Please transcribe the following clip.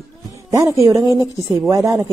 Daanaka yow da ngay nekk ci sëy bi, waaye daanaka.